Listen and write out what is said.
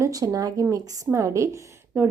ಚೆನ್ನಾಗಿ ಮಿಕ್ಸ್ ಮಾಡಿ ನೋಡಿ.